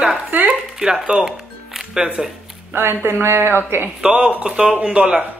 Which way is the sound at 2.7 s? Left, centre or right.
Right.